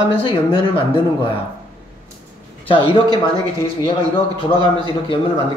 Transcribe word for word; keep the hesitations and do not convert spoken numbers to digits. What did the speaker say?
하면서 옆면을 만드는 거야. 자, 이렇게 만약에 돼 있으면 얘가 이렇게 돌아가면서 이렇게 옆면을 만들.